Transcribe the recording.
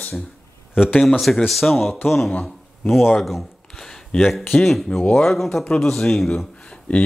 Eu tenho uma secreção autônoma no órgão. E aqui, meu órgão está produzindo. E